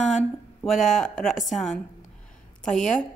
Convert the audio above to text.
ولا رأسان. طيب.